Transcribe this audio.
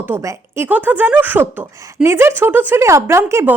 ব্যয়, একথা যেন সত্য। নিজের ছোট ছেলে আব্রামকে।